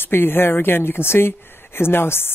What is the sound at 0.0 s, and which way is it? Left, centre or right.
Speech, left.